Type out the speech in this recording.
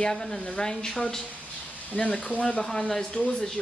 The oven and the rangehood, and in the corner behind those doors is your